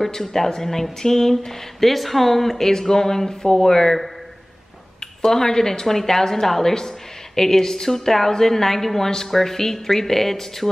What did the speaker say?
2019. This home is going for $420,000. It is 2,091 square feet, 3 beds, 2.